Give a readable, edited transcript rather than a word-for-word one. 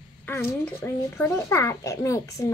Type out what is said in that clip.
And when you put it back, it makes a